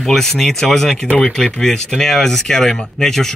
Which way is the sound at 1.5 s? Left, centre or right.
Centre.